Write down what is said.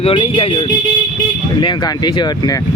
તો લઈ જાજો લેંઘા ટી શર્ટ ને.